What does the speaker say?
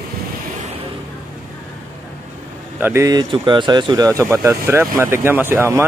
Tadi juga saya sudah coba test drive, maticnya masih aman.